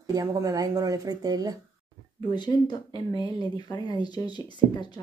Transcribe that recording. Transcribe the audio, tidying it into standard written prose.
Vediamo come vengono le frittelle. 200 ml di farina di ceci setacciata.